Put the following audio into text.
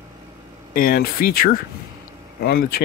and feature on the channel.